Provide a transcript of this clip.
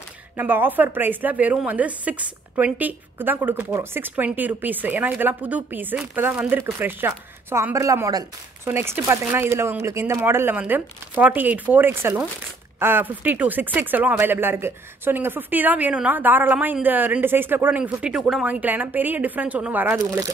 நம்ம ஆஃபர் ப்ரைஸில் வெறும் வந்து 620க்கு தான் கொடுக்க போகிறோம். 620 ருபீஸ். ஏன்னா இதெல்லாம் புது பீஸு, இப்போ தான் வந்திருக்கு ஃப்ரெஷ்ஷாக. So umbrella model. So next பார்த்தீங்கன்னா இதில் உங்களுக்கு இந்த மாடலில் வந்து 48 4XL 52 6XL அவைலபிளாக இருக்குது. ஸோ நீங்கள் 50 தான் வேணும்னா தாராளமாக இந்த ரெண்டு சைஸில் கூட நீங்கள் 52 கூட வாங்கிக்கலாம். ஏன்னா பெரிய டிஃப்ரென்ஸ் ஒன்றும் வராது உங்களுக்கு.